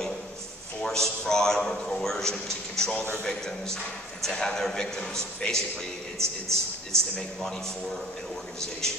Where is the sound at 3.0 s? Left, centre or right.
Left.